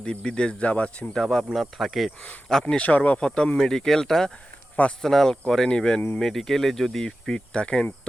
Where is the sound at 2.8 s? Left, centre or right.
Left.